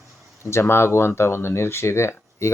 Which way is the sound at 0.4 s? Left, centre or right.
Left.